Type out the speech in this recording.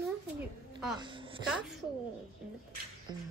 А, кашу.